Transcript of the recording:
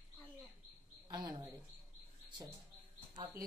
आंगनवाड़ी। चलो आप।